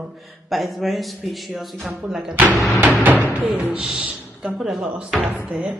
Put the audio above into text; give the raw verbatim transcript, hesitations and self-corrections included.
But it's very spacious. You can put like a page, you can put a lot of stuff there.